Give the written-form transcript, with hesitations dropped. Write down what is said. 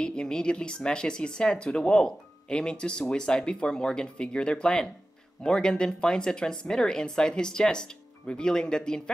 Immediately smashes his head to the wall, aiming to suicide before Morgan figure their plan. Morgan then finds a transmitter inside his chest, revealing that the